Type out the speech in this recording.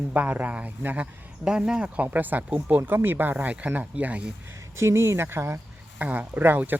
บารายนะคะด้านหน้าของปราสาทภูมิโปนก็มีบารายขนาดใหญ่ที่นี่นะคะ เราจะ